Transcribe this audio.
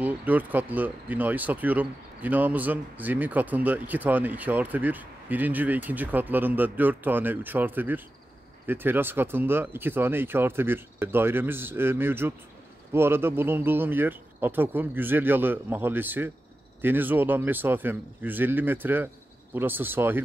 Bu 4 katlı binayı satıyorum. Binamızın zemin katında 2 tane 2+1, birinci ve ikinci katlarında 4 tane 3+1 ve teras katında 2 tane 2+1 dairemiz mevcut. Bu arada bulunduğum yer Atakum Güzelyalı Mahallesi. Denize olan mesafem 150 metre. Burası sahil.